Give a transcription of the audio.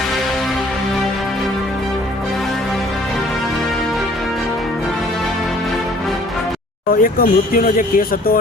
એક મૃત્યુનો જે કેસ હતો.